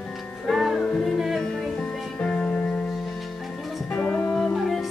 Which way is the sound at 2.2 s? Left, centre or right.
Centre.